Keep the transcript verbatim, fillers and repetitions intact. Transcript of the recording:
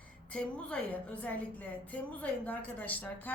Temmuz ayı, özellikle Temmuz ayında arkadaşlar.